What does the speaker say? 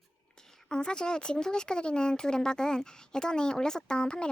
사실 지금 소개시켜드리는 두 램박은 예전에 올렸었던 판매.